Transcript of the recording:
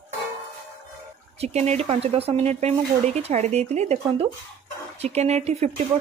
Chicken ଏଇଠି 5-10 minute ପାଇଁ ମୁଁ ଘୋଡ଼େଇକି ଛାଡ଼ି ଦେଇଥିଲି। ଦେଖନ୍ତୁ, ଚିକେନ୍ ଏଠି 50।